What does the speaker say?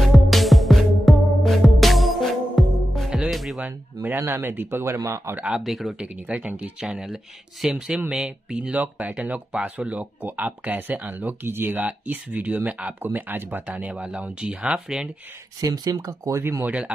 Hello everyone, मेरा नाम है दीपक वर्मा और आप देख रहे हो technical 20 channel. Samsung में pin lock, pattern lock, password lock को आप कैसे अनलॉक कीजिएगा, इस वीडियो में आपको मैं आज बताने वाला हूं। जी हाँ फ्रेंड, सैमसंग का कोई भी मॉडल।